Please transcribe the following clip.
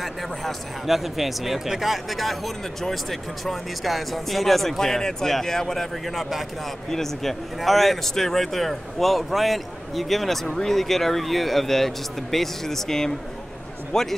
That never has to happen. Nothing fancy, okay. The guy holding the joystick controlling these guys on some other planet, it's like, yeah, whatever, you're not backing up. He doesn't care. All right. You know, You're gonna stay right there. Well, Brian, you've given us a really good overview of the basics of this game. What is